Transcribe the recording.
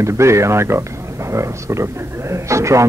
To be, and I got a sort of strong.